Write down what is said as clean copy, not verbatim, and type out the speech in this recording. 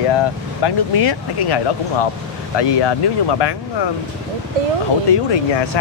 Bán nước mía, thấy cái nghề đó cũng hợp. Tại vì nếu như mà bán hủ tiếu thì nhà xa.